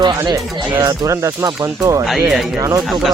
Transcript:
અને ધોરણ 10માં ભણતો જે નાનો છોકરો.